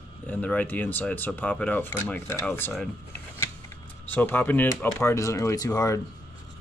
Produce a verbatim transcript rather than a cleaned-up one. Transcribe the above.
and the right the inside. So pop it out from like the outside. So popping it apart isn't really too hard.